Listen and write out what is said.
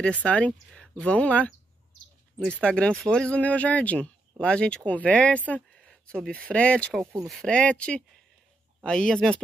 Interessarem, vão lá no Instagram Flores do Meu Jardim. Lá a gente conversa sobre frete, calculo frete. Aí as minhas